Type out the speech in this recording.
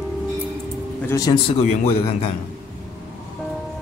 那就先吃个原味的看看。